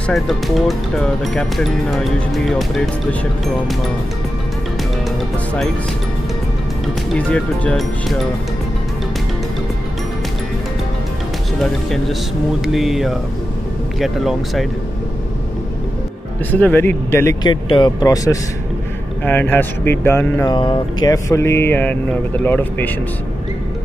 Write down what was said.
Inside the port, the captain usually operates the ship from the sides. It's easier to judge so that it can just smoothly get alongside. This is a very delicate process and has to be done carefully and with a lot of patience.